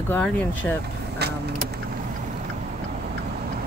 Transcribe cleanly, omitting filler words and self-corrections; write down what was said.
Guardianship.